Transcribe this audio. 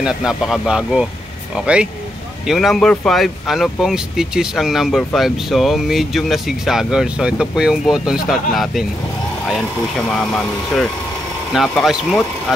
At napakabago. Okay? Yung number 5, ano pong stitches ang number 5? So, medium na zigzagger. So, ito po yung button start natin. Ayan po siya mga mami sir. Napaka-smooth at